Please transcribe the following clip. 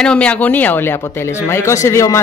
Κάνουμε με αγωνία όλοι αποτέλεσμα. 22.